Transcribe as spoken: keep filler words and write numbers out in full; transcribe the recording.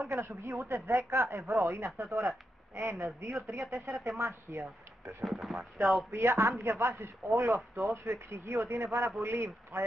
Και να σου βγει ούτε δέκα ευρώ. Είναι αυτά τώρα ένα, δύο, τρία, τέσσερα τεμάχια. Τέσσερα τεμάχια. Τα οποία, αν διαβάσεις όλο αυτό, σου εξηγεί ότι είναι πάρα πολύ.